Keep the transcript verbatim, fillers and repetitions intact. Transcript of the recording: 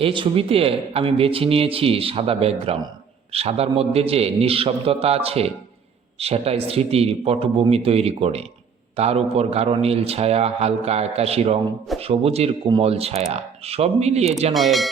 এই ছবিতে আমি বেছে নিয়েছি সাদা ব্যাকগ্রাউন্ড। সাদার মধ্যে যে নিঃশব্দতা আছে, সেটাই স্মৃতির পটভূমি তৈরি করে। তার উপর গাঢ় নীল ছায়া, হালকা আকাশি রং, সবুজের কোমল ছায়া, সব মিলিয়ে যেন এক।